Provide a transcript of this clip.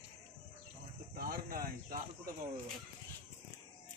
আমার তো তার নাই, তার কোথায় পাবো এবার?